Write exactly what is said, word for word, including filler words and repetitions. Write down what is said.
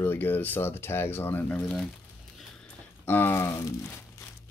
Really good. It still had the tags on it and everything. Um.